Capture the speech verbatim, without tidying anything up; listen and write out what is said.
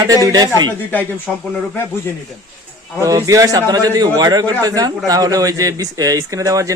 সাথে দুইটাই free। আপনি দুইটা আইটেম সম্পূর্ণরূপে বুঝে নেবেন। তো ভিউয়ার্স, আপনারা যদি অর্ডার করতে চান তাহলে ওই যে স্ক্রিনে দেওয়া যে।